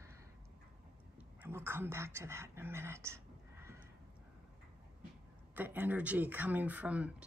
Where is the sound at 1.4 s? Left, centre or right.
Centre.